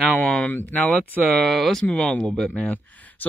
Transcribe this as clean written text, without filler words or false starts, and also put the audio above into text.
Now let's move on a little bit, man. So.